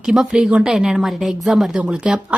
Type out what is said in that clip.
முக்கியமாக ஃப்ரீக்வெண்ட்டாக என்னென்ன மாதிரியான எக்ஸாம் வருது உங்களுக்கு.